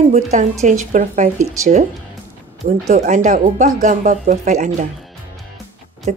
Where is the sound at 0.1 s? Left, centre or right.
Right.